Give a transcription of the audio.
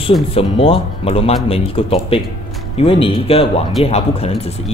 Susun semua maklumat mengikut topik，因为你一个网页它不可能只是一。